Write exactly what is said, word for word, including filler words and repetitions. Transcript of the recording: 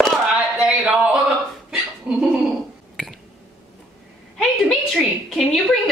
All right, there you go. Good. Hey, Dimitri, can you bring